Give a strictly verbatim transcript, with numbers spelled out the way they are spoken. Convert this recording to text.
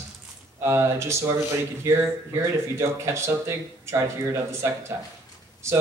Uh, just so everybody can hear, hear it. If you don't catch something, try to hear it on the second time.